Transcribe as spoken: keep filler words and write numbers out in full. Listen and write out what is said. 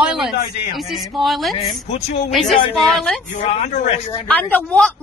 Violence. Is this violence? Put your window Is this down. Violence? You are under arrest. Under what?